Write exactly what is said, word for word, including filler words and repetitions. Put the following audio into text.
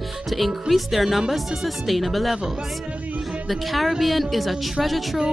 to increase their numbers to sustainable levels. The Caribbean is a treasure trove.